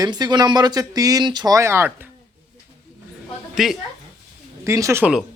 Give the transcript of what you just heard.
MCQ number হচ্ছে 368, 316।